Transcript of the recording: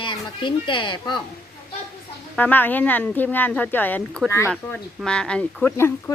นมากินแก่พ่อ ป้าเมาเห็นอันทีมงานเขาจ่อยอันคุด หลาย หมัก คน มาอันคุดยังคุด